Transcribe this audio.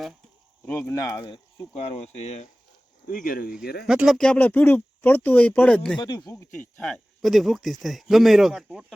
રોગ ના આવે, સુકારો છે વગેરે વગેરે. મતલબ કે આપણે પીળું પડતું હોય એ પડે જ નહીં. બધું ફૂગથી જ થાય. બધી ફૂગતી જ થાય, ગમે એ રોગ. ટોટલ.